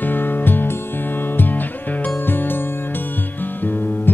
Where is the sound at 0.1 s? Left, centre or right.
Left.